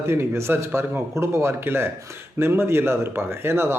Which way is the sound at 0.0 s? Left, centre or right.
Right.